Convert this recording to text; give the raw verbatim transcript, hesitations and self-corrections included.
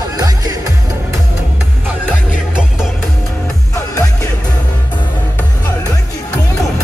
I like it. I like it, boom boom. I like it. I like it, boom boom.